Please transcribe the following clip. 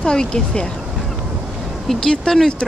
Sabe qué sea. Aquí está nuestro